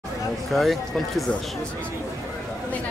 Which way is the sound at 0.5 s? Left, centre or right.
Centre.